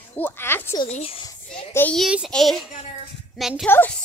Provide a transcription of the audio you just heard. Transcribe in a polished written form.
Well, actually, they use a Mentos.